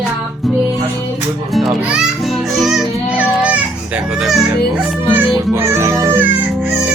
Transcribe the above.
দেখো দেখো দেখো, বই পড়বে না একদম।